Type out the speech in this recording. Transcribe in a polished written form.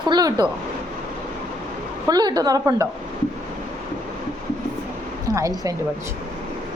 Full കിട്ടുമോ? Full കിട്ടുമെന്ന് ഉറപ്പുണ്ടോ? ആ, എലിഫൻറ്റ് പഠിച്ചു.